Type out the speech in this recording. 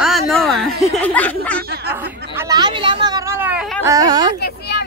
Ah, no va. A la Abby le vamos a agarrar los ejemplos. Ajá. Que sí,